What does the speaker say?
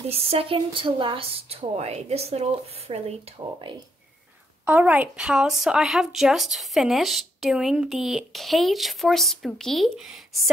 The second to last toy, this little frilly toy. Alright, pals, so I have just finished doing the cage for Spooky.